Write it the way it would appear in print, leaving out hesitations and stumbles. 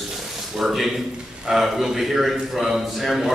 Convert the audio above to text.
Working. We'll be hearing from Sam.